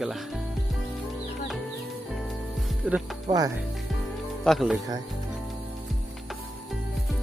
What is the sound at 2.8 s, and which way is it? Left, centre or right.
Speech, centre.